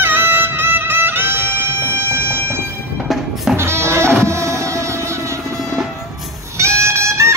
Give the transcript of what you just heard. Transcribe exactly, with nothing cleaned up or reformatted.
(no speech)